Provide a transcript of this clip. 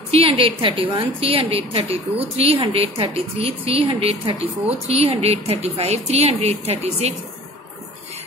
331, 332, 333, 334, 335, 336.